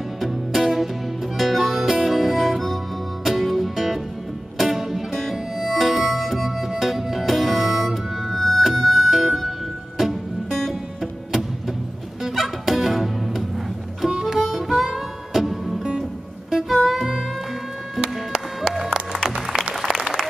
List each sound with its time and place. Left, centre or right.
0.2 s music: centre
12.2 s fowl: centre
14.3 s music: centre
18.0 s music: centre
19.8 s applause: centre